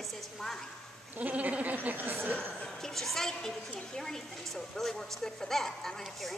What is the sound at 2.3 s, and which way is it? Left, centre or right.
Speech, left.